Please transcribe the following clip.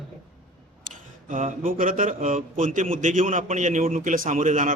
भाऊ, खरं तर कोणते मुद्दे घेऊन आपण या निवडणुकीला सामोरे जाणार?